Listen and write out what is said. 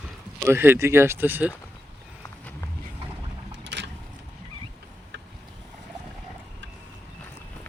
ওই এদিকে আসতেছে।